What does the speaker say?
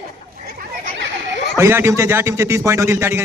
पहिल्या टीमचे, ज्या टीमचे 30 पॉईंट होतील त्या ठिकाणी.